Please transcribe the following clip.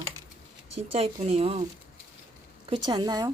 진짜 이쁘네요. 그렇지 않나요?